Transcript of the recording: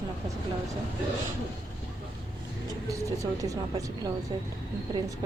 मापाचे ब्लाऊज आहे. 36 ते 34 मापाचे ब्लाऊज आहेत. प्रिन्स.